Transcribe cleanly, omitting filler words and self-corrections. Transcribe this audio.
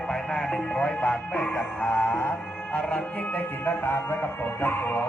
ไปหน้า 100 บาท แม่จันทา อารันยิ่งได้กิ๋นได้ตานไว้กับต๋นกับตั๋ว